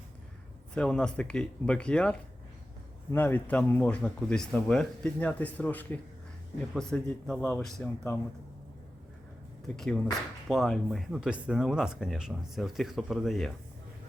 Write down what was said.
Це у нас такий backyard. Навіть там можна кудись наверх піднятись трошки і посидіти на лавочці. Вон там от. Такі у нас пальми. Ну, тобто це не у нас, звісно, це в тих, хто продає.